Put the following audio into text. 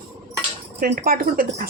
Front part కూడా పెద్ద.